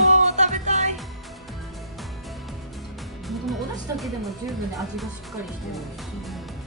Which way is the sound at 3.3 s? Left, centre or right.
Centre.